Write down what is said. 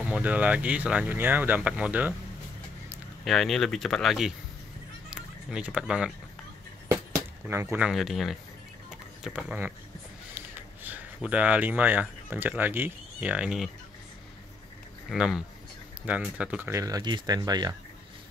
Mode lagi selanjutnya udah 4 mode. Ya, ini lebih cepat lagi. Ini cepat banget. Kunang-kunang jadinya nih. Cepat banget. Udah 5 ya, pencet lagi. Ya, ini 6. Dan satu kali lagi standby ya.